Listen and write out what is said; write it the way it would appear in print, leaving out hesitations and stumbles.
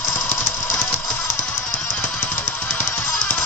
(no speech)